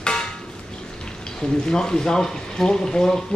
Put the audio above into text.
So you can knock yourself, close the boil.